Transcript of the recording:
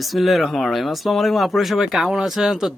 বিসমিল্লাহির রহমানির রহিম। আসসালামু আলাইকুম, আপনারা সবাই কেমন আছেন? তো